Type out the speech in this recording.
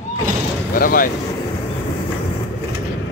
Agora vai.